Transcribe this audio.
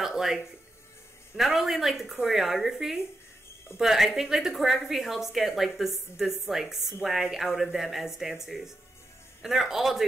Like, not only in like the choreography, but I think like the choreography helps get like this like swag out of them as dancers. And they're all doing